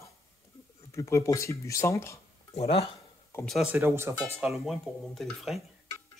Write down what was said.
Le plus près possible du centre. Voilà. Comme ça, c'est là où ça forcera le moins pour remonter les freins.